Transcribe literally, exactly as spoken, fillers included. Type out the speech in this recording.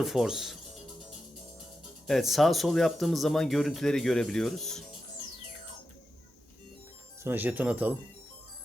Force. Evet, sağ sol yaptığımız zaman görüntüleri görebiliyoruz. Sonra jeton atalım.